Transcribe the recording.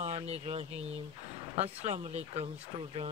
Rahim. Assalamu alaikum students.